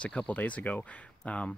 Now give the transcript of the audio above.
A couple days ago.